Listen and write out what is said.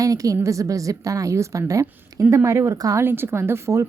எனக்கு invisible zip தான் நான் யூஸ் பண்ணுறேன். இந்த மாதிரி ஒரு 1/4 இன்ச்சுக்கு வந்து ஃபோல்ட்.